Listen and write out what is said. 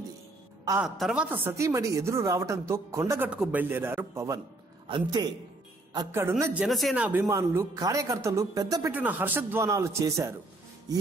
ఆ తర్వాత సతీమణి ఎదురు రావటంతో కొండగట్టుకు బయలుదేరారు పవన్. అంతే, అక్కడున్న జనసేన అభిమానులు, కార్యకర్తలు పెద్ద పెట్టున హర్షధ్వానాలు చేశారు. ఈ